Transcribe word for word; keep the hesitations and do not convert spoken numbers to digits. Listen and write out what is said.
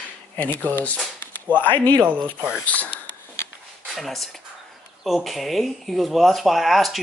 And he goes, well, I need all those parts. And I said, okay. He goes, well, that's why I asked you.